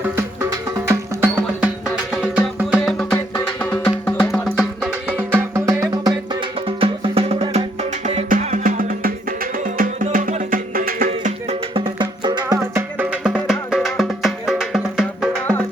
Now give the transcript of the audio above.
దోమలు చిన్నవి, జబ్బులేమో పెద్దయి. దోమలు చిన్నవి, జబ్బులేమో పెద్దయి. చూసి చూడనట్టుంటే ప్రాణాలను తీసయో దోమలు చిన్నవి. చికెన్ గున్యా జబ్బురా, చికెన్ గున్యా రాదురా, చికెన్ గున్యా జబ్బురా.